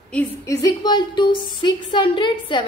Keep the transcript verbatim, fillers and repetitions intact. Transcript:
is, is equal to six hundred seven.